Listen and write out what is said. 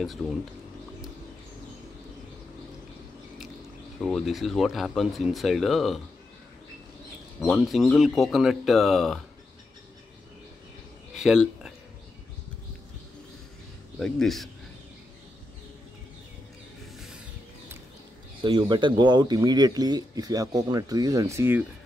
Don't. So this is what happens inside a one single coconut shell, like this. So you better go out immediately if you have coconut trees and see.